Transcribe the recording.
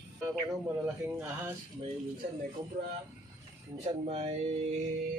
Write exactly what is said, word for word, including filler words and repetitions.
Ano, malalaking ahas, may minsan may cobra, minsan may.